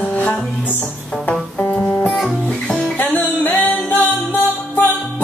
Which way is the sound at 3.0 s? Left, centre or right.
Left.